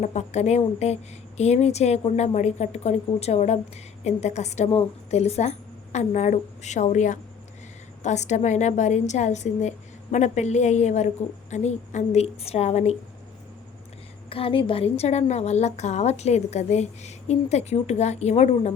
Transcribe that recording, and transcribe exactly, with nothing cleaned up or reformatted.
పక్కనే ఉంటే ఏమీ చేయకుండా మడి కట్టుకొని కూర్చోవడం ఎంత కష్టమో తెలుసా అన్నాడు శౌర్య. కష్టమైనా భరించాల్సిందే మన పెళ్ళి అయ్యే వరకు అని అంది శ్రావణి. కానీ భరించడం నా వల్ల కావట్లేదు కదే, ఇంత క్యూట్గా ఎవడు.